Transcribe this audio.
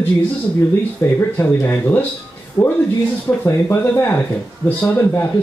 Jesus of your least favorite televangelist, or the Jesus proclaimed by the Vatican, the Southern Baptist